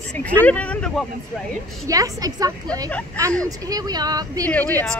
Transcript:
Included in the woman's range. Yes, exactly. And here we are being idiots.